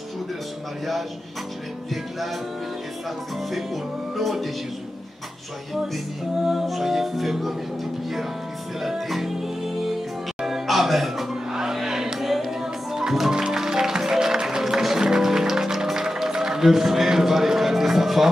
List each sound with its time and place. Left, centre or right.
3.4 s music: centre
6.6 s music: centre
8.8 s music: centre
11.7 s a sound: centre
12.2 s music: centre